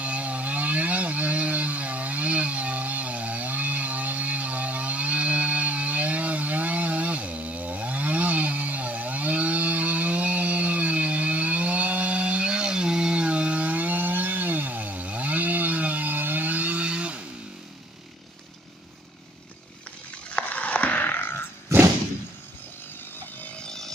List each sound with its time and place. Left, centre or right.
0.0 s vehicle: right
20.2 s a sound: left
21.7 s thump: right
23.6 s chainsaw: centre